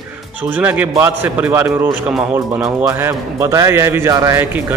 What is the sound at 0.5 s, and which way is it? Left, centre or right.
Speech, centre.